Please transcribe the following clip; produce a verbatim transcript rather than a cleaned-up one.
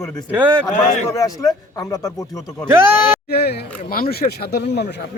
করে দিচ্ছে। আর বাস্তবে আসলে আমরা তার প্রতিহত করব। যে মানুষের, সাধারণ মানুষ আপনি।